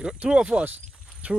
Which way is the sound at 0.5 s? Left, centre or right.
Right.